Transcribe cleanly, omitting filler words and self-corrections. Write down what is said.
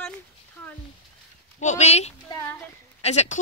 What way? Is it close?